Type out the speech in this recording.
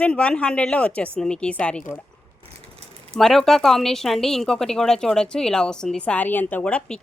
100లో వచ్చేస్తుంది మీకు ఈ శారీ కూడా. మరొక కాంబినేషన్ అండి, ఇంకొకటి కూడా చూడొచ్చు. ఇలా వస్తుంది శారీ అంతా కూడా.